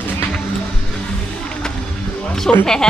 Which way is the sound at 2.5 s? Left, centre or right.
Left.